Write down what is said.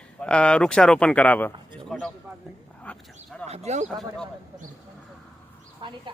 वृक्षारोपण करावं.